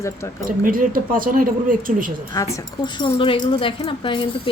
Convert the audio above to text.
টাকা। এটা মিডিল একটা 5 আনা, এটা পড়বে 41,000। আচ্ছা, খুব সুন্দর এগুলো দেখেন আপনারা কিন্তু।